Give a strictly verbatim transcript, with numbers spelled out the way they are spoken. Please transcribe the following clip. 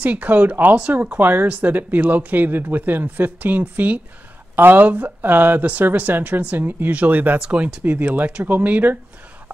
C code also requires that it be located within fifteen feet of uh, the service entrance, and usually that's going to be the electrical meter.